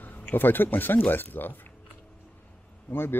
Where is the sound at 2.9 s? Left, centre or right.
Left.